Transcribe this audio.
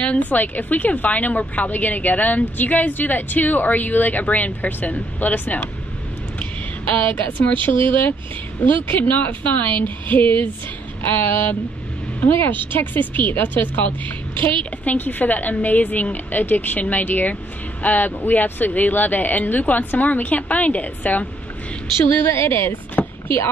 Like, if we can find them, we're probably gonna get them. Do you guys do that too, or are you like a brand person? Let us know. Got some more Cholula. Luke could not find his, oh my gosh, Texas Pete, that's what it's called. Kate, thank you for that amazing addiction, my dear. We absolutely love it. And Luke wants some more and we can't find it, so Cholula it is. He